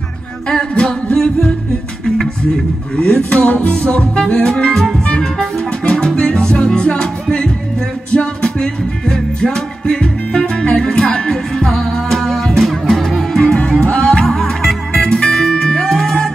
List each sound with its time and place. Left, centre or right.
0.5 s music: centre
1.1 s singing: centre
2.0 s music: centre
4.2 s music: centre
13.6 s music: left